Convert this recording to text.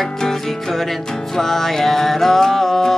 'Cause he couldn't fly at all.